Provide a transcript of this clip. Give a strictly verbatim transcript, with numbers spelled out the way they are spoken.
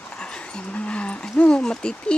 Ah, yung mga ano, matiti.